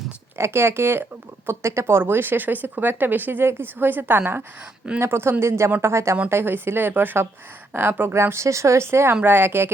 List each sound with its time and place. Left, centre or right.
0.3 s speech: right
4.9 s speech: right
6.2 s speech: right
9.2 s speech: right